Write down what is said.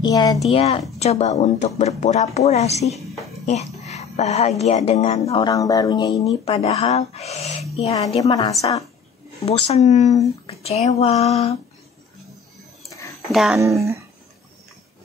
Ya, dia coba untuk berpura-pura sih ya bahagia dengan orang barunya ini, padahal ya dia merasa bosan, kecewa, dan.